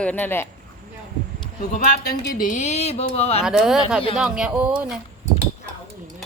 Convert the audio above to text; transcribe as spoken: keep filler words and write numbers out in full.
อนั่นแหละ สุขภาพจังจีดีบ่บ่หวาน มาเด้อค่ะพี่น้องเนี่ยโอ้เนี่ย